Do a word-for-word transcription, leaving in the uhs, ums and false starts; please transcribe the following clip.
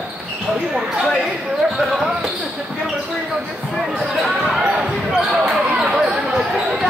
Oh, he wanna play for real. Get him a three, he gonna get six.